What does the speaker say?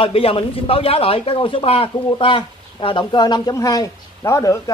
Rồi bây giờ mình xin báo giá lại cái con số 3 Kubota, động cơ 5.2 nó được.